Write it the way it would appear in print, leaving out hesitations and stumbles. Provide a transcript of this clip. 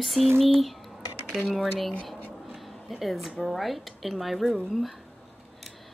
See me? Good morning. It is bright in my room.